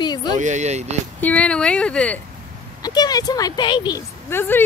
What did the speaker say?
Oh, yeah, he did. He ran away with it. I'm giving it to my babies. That's what he